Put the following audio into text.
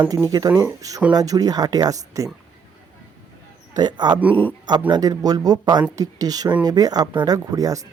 শান্তিনিকেতনে সোনাঝুরি হাটে আসতে। তাই আমি আপনাদের বলবো প্রান্তিক স্টেশনে নেমে আপনারা ঘুরে আসতে।